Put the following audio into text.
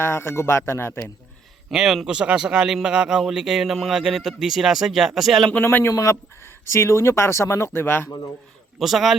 Kagubatan natin. Ngayon, kung sakasakaling makakahuli kayo ng mga ganito at di sinasadya, kasi alam ko naman yung mga silo nyo para sa manok, di ba? Manok. Kung sakali